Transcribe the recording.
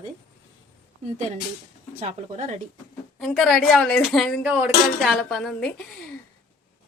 ఇంతేనండి, చేపల కూర రెడీ. ఇంకా రెడీ అవ్వలేదు, ఇంకా ఉడకాలి, చాలా పని ఉంది.